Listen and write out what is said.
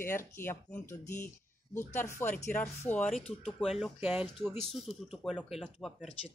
Cerchi appunto di buttare fuori, tirar fuori tutto quello che è il tuo vissuto, tutto quello che è la tua percezione.